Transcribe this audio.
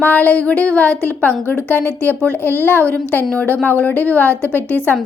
മാളവികയുടെ വിവാഹത്തിൽ പങ്കെടുക്കാനെത്തിയപ്പോൾ എല്ലാവരും തന്നോട് മകളുടെ വിവാഹത്തെപ്പറ്റി.